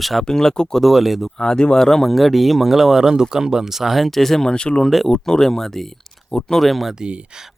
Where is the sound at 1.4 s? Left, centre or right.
Centre.